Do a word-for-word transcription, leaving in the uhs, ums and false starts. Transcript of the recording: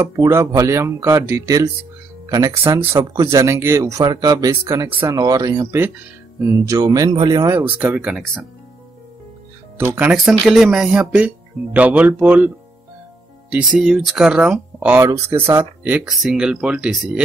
पूरा वॉल्यूम का details, connection सब कुछ जानेंगे, ऊपर का बेस कनेक्शन और यहाँ पे जो मेन वॉल्यूम है उसका भी कनेक्शन। तो कनेक्शन के लिए मैं यहाँ पे डबल पोल T C use कर रहा हूँ और उसके साथ एक single pole T C.